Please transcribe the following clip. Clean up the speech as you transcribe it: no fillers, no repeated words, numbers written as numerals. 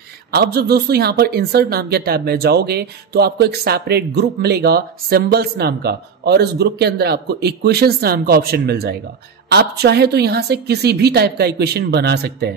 आप जब दोस्तों यहाँ पर इंसर्ट नाम के टैब में जाओगे तो आपको एक सेपरेट ग्रुप मिलेगा सिंबल्स नाम का, और इस ग्रुप के अंदर आपको इक्वेशंस नाम का ऑप्शन मिल जाएगा। आप चाहे तो यहाँ से किसी भी टाइप का इक्वेशन बना सकते हैं।